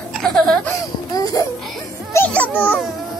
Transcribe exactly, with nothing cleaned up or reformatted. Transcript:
Peekaboo.